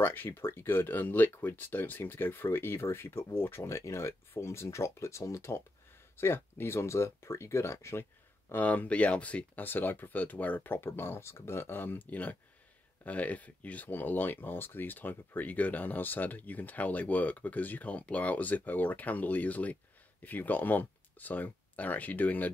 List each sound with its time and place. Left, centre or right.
0.0 s speech: left